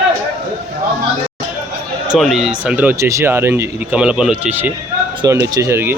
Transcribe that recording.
చూడండి, ఇది సంత్ర వచ్చేసి ఆరెంజ్, ఇది కమల పండు వచ్చేసి చూడండి వచ్చేసరికి.